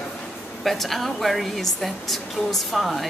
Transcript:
But our worry is that Clause 5.